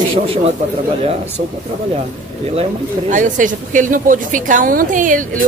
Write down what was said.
São chamados para trabalhar, são para trabalhar. Ela é uma empresa. Aí, ou seja, porque ele não pôde ficar ontem, ele